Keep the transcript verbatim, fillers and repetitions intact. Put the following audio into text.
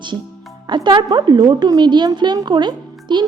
আর তারপর low to medium flame করে তিন।